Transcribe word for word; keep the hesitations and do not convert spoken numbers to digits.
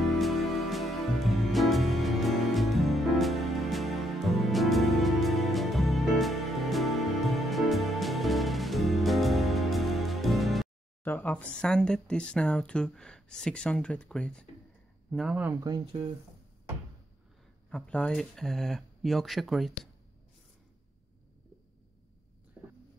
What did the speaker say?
So I've sanded this now to six hundred grit. Now I'm going to apply a Yorkshire grit.